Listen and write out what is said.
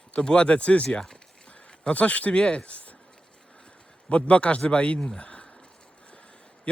To była decyzja. No coś w tym jest. Bo dno każdy ma inne.